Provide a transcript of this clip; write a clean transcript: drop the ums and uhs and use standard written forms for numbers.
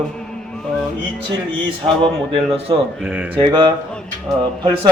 2724번 모델로서 네. 제가 84.